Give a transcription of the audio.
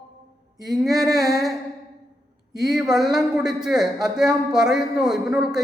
ഇങ്ങനെ ഈ വെള്ളം കുടിച്ച് അദ്ദേഹം പറയുന്നു, ഇബ്നുൽ